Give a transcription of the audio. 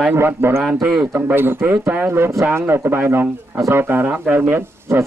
វត្តបុរាណទេទាំង3នោះទេតែលោកសាងនៅក្បែរនងអសោការាមដែលមាន។